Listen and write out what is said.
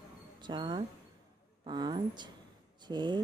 4 5 6।